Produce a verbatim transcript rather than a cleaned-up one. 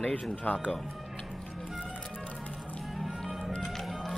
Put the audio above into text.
Asian taco.